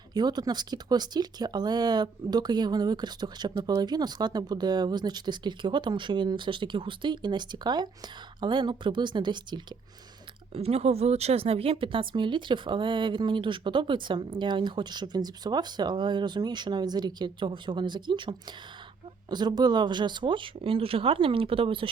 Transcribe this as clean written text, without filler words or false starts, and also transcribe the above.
Його тут навскідку стільки, але доки я його не використаю хоча б наполовину, складно буде визначити, скільки його, тому що він все ж таки густий і не стікає, але, ну, приблизно десь стільки. В нього величезний об'єм 15 мл, але він мені дуже подобається. Я не хочу, щоб він зіпсувався, але я розумію, що навіть за рік я цього всього не закінчу. Зробила вже свотч, він дуже гарний, мені подобається.